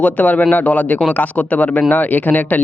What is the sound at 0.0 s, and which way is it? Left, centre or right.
Speech, left.